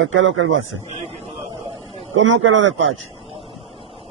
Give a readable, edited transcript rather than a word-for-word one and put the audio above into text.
¿Qué es lo que él va a hacer? ¿Cómo que lo despache?